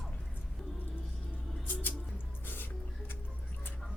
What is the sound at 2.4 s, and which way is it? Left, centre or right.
Music, left.